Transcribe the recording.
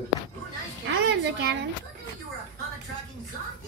I'm gonna look at him.